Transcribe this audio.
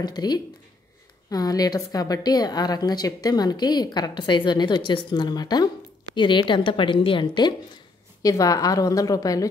3 litres కాబట్టి ఆ రకంగా చెప్తే మనకి కరెక్ట్ సైజు అనేది వచ్చేస్తుంది అనమాట. ఈ రేట్ ఎంత పడింది అంటే ఇది 600 రూపాయలు.